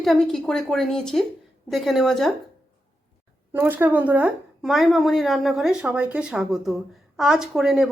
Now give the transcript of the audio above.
এটা আমি কি করে করে নিয়েছি দেখে নেওয়া যাক। নমস্কার বন্ধুরা, মায়ের মামনির রান্নাঘরে সবাইকে স্বাগত। আজ করে নেব।